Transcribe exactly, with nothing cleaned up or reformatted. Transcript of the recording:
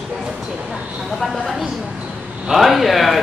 C. Nah, tanggapan Bapak nih gimana? Oh iya.